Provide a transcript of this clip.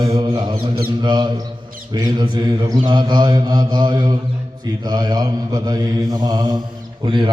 રામચંદ્રાય વેદસે રઘુનાથાય નાથાય સીતાયામ પતયે નમઃ. બોલે.